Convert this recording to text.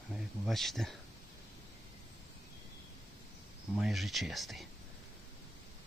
Як бачите, майже чистий.